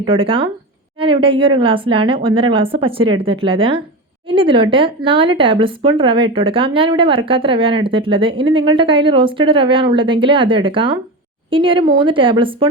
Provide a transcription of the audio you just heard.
ഇട്ട് കൊടുക്കാം. ഞാനിവിടെ ഈ ഒരു ഗ്ലാസ്സിലാണ് 1.5 ഗ്ലാസ് പച്ചരി എടുത്തിട്ടുള്ളത്. ഇനി ഇതിലോട്ട് 4 ടേബിൾ സ്പൂൺ റവ ഇട്ട് കൊടുക്കാം. ഞാനിവിടെ വറുക്കാത്ത റവയാണ് എടുത്തിട്ടുള്ളത്. ഇനി നിങ്ങളുടെ കയ്യിൽ റോസ്റ്റഡ് റവയാണ് ഉള്ളതെങ്കിൽ അത് എടുക്കാം. ഇനി ഒരു 3 ടേബിൾ സ്പൂൺ